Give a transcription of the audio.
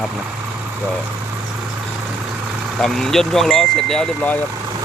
ครับนะก็ ทำย่นช่วงล้อเสร็จแล้วเรียบร้อยครับ